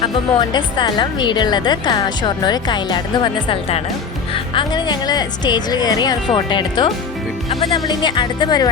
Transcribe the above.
അപ്പോൾ മോന്റെ സ്ഥലം വീടുള്ളത് ഷൊർണൂർ കൈലാട് എന്ന് പറഞ്ഞ സ്ഥലത്താണ്. അങ്ങനെ ഞങ്ങൾ സ്റ്റേജിൽ കയറി അത് ഫോട്ടോ എടുത്തു. അപ്പോൾ നമ്മളിനി അടുത്ത പരിപാടി.